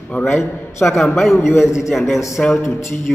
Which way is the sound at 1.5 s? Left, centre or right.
Left.